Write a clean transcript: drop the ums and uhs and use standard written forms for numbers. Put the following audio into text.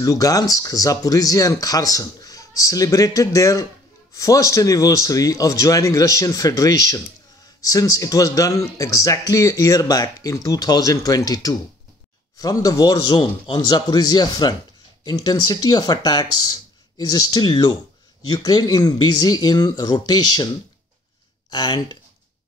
Lugansk, Zaporizhia and Kherson celebrated their first anniversary of joining Russian Federation, since it was done exactly a year back in 2022. From the war zone on Zaporizhia front, intensity of attacks is still low. Ukraine is busy in rotation and